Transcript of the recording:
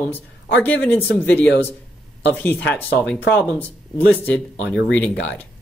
Are given in some videos of Heath Hatch solving problems listed on your reading guide.